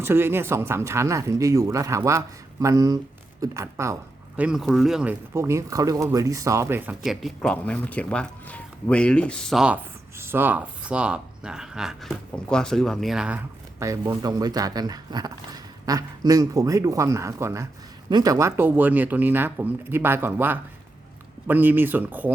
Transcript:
ซื้อไอ้เนี่ยสองสามชั้นน่ะถึงจะอยู่แล้วถามว่ามันอึดอัดเปล่า เฮ้ยมันคนละเรื่องเลย พวกนี้เขาเรียกว่า very soft เลยสังเกตที่กล่องไหมมันเขียนว่า very soft soft soft นะฮะผมก็ซื้อแบบนี้นะ ไปบนตรงบริจาคกัน นะหนึ่งผมให้ดูความหนาก่อนนะ เนื่องจากว่าตัวเวอร์เนียตัวนี้นะ ผมอธิบายก่อนว่า มันมีส่วนโค้ง